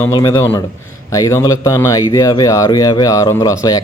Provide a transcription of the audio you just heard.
500 మీదే ఉన్నాడు. 500 ఇస్తా అన్న 550, 650, 600 అసలు.